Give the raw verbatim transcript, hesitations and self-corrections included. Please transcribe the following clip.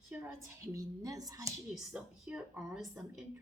Here are 재미있는 사실이 있어. Here are some.